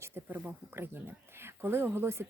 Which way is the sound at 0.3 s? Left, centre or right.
Right.